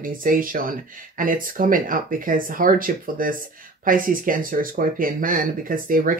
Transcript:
Organization, and it's coming up because hardship for this Pisces, Cancer, Scorpion man, because they